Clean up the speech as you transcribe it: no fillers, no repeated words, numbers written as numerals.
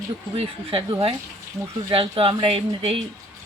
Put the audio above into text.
কিন্তু খুবই সুস্বাদু হয়। মুসুর ডাল তো আমরা এমনিতেই।